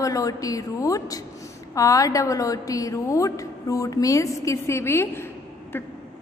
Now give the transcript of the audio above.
O T root, R O O T root. Root means किसी भी।